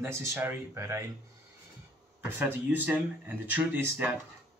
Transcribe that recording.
Necessary, but I prefer to use them. And the truth is that